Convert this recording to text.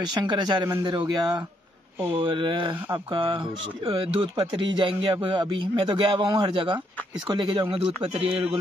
शंकराचार्य मंदिर हो गया और आपका दूध पथरी जाएंगे। अब अभी मैं तो गया हुआ हूँ हर जगह, इसको लेके जाऊंगा दूध पथरी और।